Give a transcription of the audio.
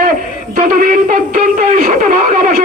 যতদিন পর্যন্ত এই শতভাগ আবাসন।